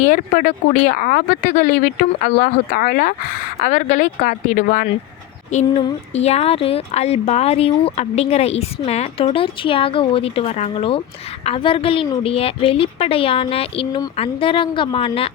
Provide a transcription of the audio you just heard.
ஏற்படக்கூடிய ஆபத்துகளை விட்டும் அல்லாஹு தஆலா அவர்களை காத்திடுவான். இன்னும் யார் அல் பாரிஉ அப்படிங்கிற இஸ்மை தொடர்ச்சியாக ஓதிட்டு வராங்களோ அவர்களினுடைய வெளிப்படையான இன்னும் அந்தரங்கமான.